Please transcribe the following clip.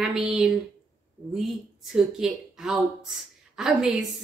I mean, we took it out. I mean,